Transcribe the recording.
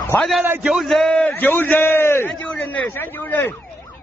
快点来救人！救人！先救人嘞！先救人！